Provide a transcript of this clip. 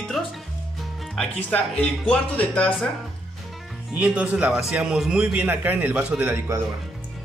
Aquí está el cuarto de taza y entonces la vaciamos muy bien acá en el vaso de la licuadora.